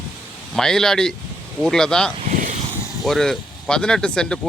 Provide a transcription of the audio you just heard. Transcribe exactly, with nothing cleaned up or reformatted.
மயிலாடி ஊரில் தான் ஒரு பதினெட்டு சென்ட்.